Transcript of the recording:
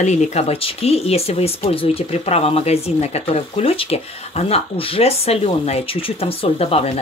Солили кабачки. Если вы используете приправа магазинная, которая в кулечке, она уже соленая, чуть-чуть там соль добавлена.